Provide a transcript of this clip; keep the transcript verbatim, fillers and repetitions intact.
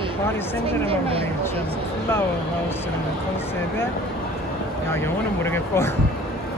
파리 생제르맹 거리에 위치한 Flower House라는 컨셉의, 야, 영어는 모르겠고.